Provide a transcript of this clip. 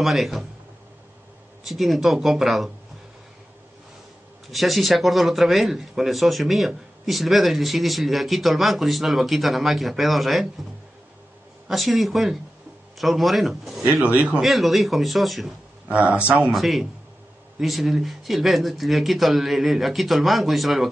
Manejan. Si tienen todo comprado. Si así se acordó la otra vez con el socio mío. Dice el Vedro, dice, le quito el banco, dice, no le va a quitar las máquinas pedorras a él. Así dijo él, Raúl Moreno. ¿Él lo dijo? Él lo dijo, mi socio. A Sauma. Sí. Dice, sí, el Vedro, le quito el banco, dice, no le va a